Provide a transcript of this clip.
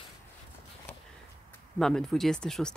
Mamy 26.